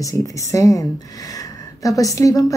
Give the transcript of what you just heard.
Citizen. Tapos, liban pa